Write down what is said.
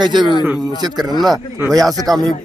शेतकऱ्यांना भाई असं काम हे.